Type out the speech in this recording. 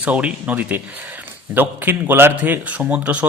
Missouri নদীতে। দক্ষিণ গোলার্ধে সমুদ্র।